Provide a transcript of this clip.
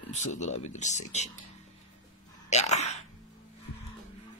Sığdırabilirsek. Ya.